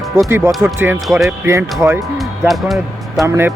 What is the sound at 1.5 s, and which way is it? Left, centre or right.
Speech, right.